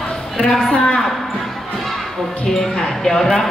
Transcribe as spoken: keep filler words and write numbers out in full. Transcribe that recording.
รับทราบ โอเคค่ะ เดี๋ยวรับ